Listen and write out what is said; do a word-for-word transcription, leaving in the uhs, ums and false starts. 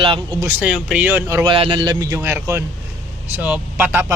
Lang ubos na yung freon or wala nang lamig yung aircon. So, patap.